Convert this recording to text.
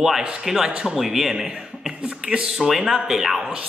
Buah, es que lo ha hecho muy bien, ¿eh? Es que suena de la hostia.